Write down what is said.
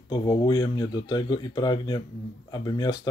Powołuje mnie do tego i pragnie, abym ja stał.